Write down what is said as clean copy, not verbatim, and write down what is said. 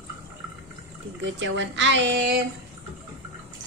3 cawan air.